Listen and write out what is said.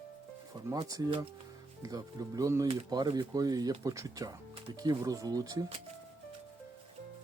Інформація для влюбленої пари, в якої є почуття, які в розлуці.